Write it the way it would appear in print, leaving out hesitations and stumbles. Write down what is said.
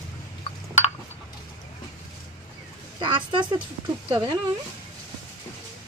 আস্তে আস্তে ঠুকতে হবে জানো আমি।